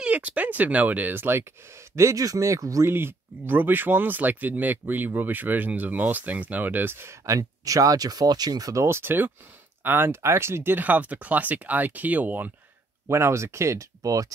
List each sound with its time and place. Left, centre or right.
0.0 s speech: centre; by 2.9 s right
2.9 s speech: right
8.8 s speech: right
13.1 s speech: right